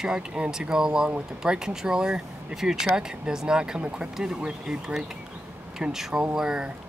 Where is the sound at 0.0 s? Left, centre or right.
Centre.